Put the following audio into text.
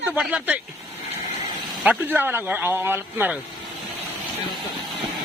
బట్టలు అటు నుంచి రావాలి, వాళ్ళు వస్తున్నారు.